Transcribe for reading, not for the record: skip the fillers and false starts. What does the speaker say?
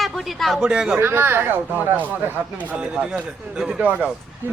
বটি দাও। বডি আগাও। আগাও, তোমাদের হাত নেমো খালি। ঠিক আছে। দুটো আগাও।